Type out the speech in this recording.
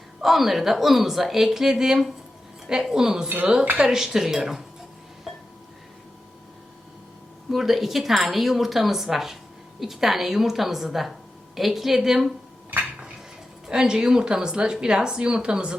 Onları da unumuza ekledim ve unumuzu karıştırıyorum. Burada 2 tane yumurtamız var. 2 tane yumurtamızı da ekledim. Önce yumurtamızla biraz yumurtamızı